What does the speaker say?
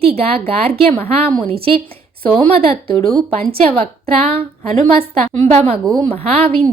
రీతిగా గార్గ్య మహామునిచే సోమదత్తుడు పంచవక్త్ర హనుమస్తంభమగు మహావింధ్య.